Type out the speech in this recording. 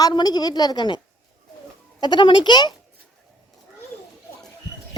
6 மணிக்கு வீட்டில் இருக்கேன்னு. எத்தனை மணிக்கு?